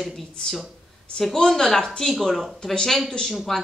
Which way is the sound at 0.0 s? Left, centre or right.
Centre.